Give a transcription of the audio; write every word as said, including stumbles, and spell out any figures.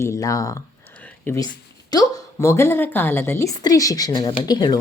ಇಲ್ಲ. ಇವಿಷ್ಟು ಮೊಘಲರ ಕಾಲದಲ್ಲಿ ಸ್ತ್ರೀ ಶಿಕ್ಷಣದ ಬಗ್ಗೆ ಹೇಳುವ.